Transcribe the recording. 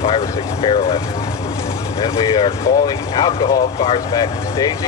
5 or 6 pair left. And we are calling alcohol cars back to staging.